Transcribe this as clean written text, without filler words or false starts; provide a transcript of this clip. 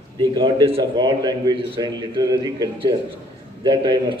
The goddess of all languages and literary cultures that I must.